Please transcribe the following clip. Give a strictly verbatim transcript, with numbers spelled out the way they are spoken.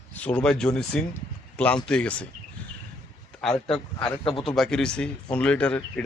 ছোট ভাই জনি সিং ক্লান্ত হয়ে গেছে। আরেকটা আরেকটা বোতল বাকি রয়েছে পনেরো লিটারের।